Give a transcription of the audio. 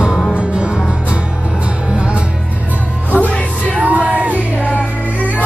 I wish you were here.